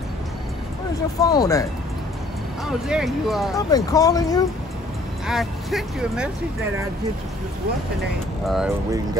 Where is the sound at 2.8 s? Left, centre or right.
Centre.